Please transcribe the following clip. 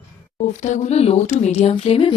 কোফতাগুলো low to medium ফ্লেমে।